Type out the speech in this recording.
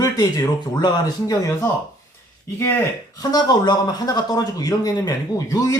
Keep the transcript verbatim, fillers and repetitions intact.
때 이제 이렇게 올라가는 신경이어서 이게 하나가 올라가면 하나가 떨어지고 이런 개념이 아니고 유일.